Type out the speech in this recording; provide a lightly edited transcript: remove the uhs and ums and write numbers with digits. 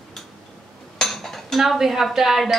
Now we have to add